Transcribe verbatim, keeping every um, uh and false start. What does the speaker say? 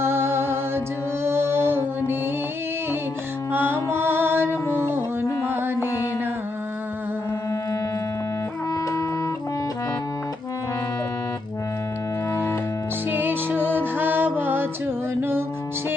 রজনী আমার মন মানে না। সে সুধা বচন সে।